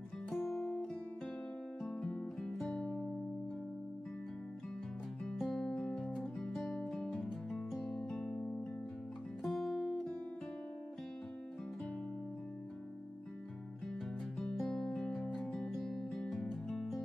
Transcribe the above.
(no speech)